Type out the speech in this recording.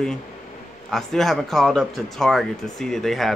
I still haven't called up to Target to see that they have